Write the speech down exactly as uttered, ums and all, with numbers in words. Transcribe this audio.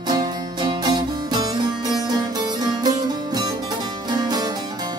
(no speech)